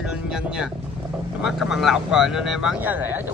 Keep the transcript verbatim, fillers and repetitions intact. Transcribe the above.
Lên nhanh nha. Nó mất cái màng lọc rồi nên em bán giá rẻ cho.